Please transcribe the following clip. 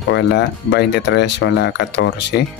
Wala. 23, wala. 14.